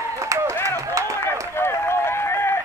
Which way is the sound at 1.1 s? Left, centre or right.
Left.